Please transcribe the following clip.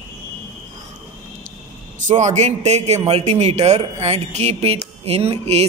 So again take a multimeter and keep it in AC.